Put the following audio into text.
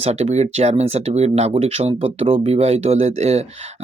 Certificate, chairman certificate, নাগরিক সনদপত্র, বিবাহিত হলে।